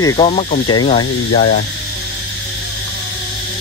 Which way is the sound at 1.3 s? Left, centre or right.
Left.